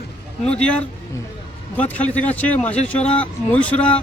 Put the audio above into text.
নদিয়ার গদখালি থেকে আসছে, মাঝের চড়া, মহিষরা।